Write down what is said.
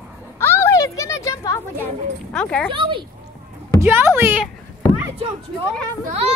Oh, he's gonna jump off again. I don't care. Joey! Joey! Hi, Jojo.